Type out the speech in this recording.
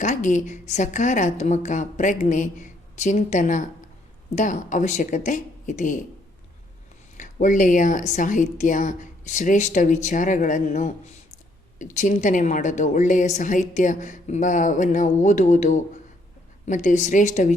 ಕ್ಕಾಗಿ ಸಕಾರಾತ್ಮಕ ಪ್ರಜ್ಞೆ ಚಿಂತನದ ಅವಶ್ಯಕತೆ ಇದೆ. ಒಳ್ಳೆಯ ಸಾಹಿತ್ಯ, ಶ್ರೇಷ್ಠ ವಿಚಾರಗಳನ್ನು ಚಿಂತನೆ ಮಾಡೋದು, ಒಳ್ಳೆಯ ಸಾಹಿತ್ಯವನ್ನು ಓದುವುದು ಮತ್ತು ಶ್ರೇಷ್ಠ.